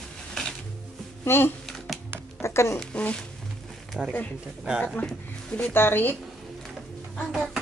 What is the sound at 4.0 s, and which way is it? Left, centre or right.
Speech, centre.